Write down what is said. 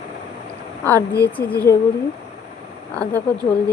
আর দিয়েছি জিরে গুঁড়ি। আর দেখো ঝোল।